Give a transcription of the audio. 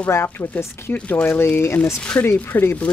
Wrapped with this cute doily in this pretty, pretty blue.